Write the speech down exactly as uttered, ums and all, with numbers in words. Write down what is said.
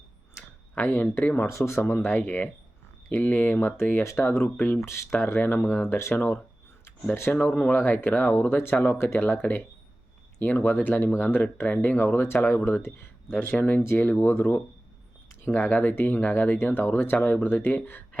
ಆ ಎಂಟ್ರಿ ಮಾಡಿಸೋ ಸಂಬಂಧಾಗಿ ಇಲ್ಲಿ ಮತ್ತು ಎಷ್ಟಾದರೂ ಫಿಲ್ಮ್ ಸ್ಟಾರ್ರೇ ನಮ್ಗೆ ದರ್ಶನ್ ಅವ್ರು. ದರ್ಶನ್ ಅವ್ರನ್ನ ಒಳಗೆ ಹಾಕಿರ ಅವ್ರದ್ದು ಚಾಲು ಆಕ್ಕೈತಿ ಎಲ್ಲ ಕಡೆ. ಏನು ಗೊತ್ತೈತಿಲ್ಲ ನಿಮ್ಗೆ ಅಂದ್ರೆ ಟ್ರೆಂಡಿಂಗ್ ಅವ್ರದ್ದು ಚಾಲು ಆಗಿಬಿಡ್ತೈತಿ. ದರ್ಶನ್ ಜೈಲಿಗೆ ಹೋದರು, ಹಿಂಗೆ ಆಗದೈತಿ, ಹಿಂಗೆ ಆಗದೈತಿ ಅಂತ ಅವ್ರದ್ದು ಚಾಲು ಆಗಿಬಿಡ್ತೈತಿ.